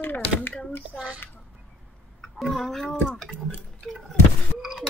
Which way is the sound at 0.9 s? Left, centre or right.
Centre.